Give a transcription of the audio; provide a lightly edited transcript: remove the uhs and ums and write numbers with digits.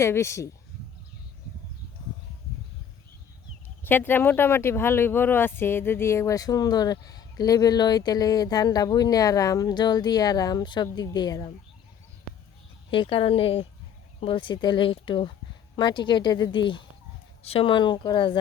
বেশি। ক্ষেতটা মোটামুটি ভালোই বড় আছে, যদি একবার সুন্দর লেভেল হয় তাহলে ধানটা বুইনে আরাম, জল দিয়ে আরাম, সব দিক দিয়ে আরাম। সেই কারণে বলছি তাহলে একটু মাটি কেটে যদি সমান করা যায়।